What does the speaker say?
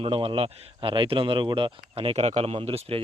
ఉండడం వల్ల రైతులందరూ కూడా అనేక రకాల మందులు స్ప్రే.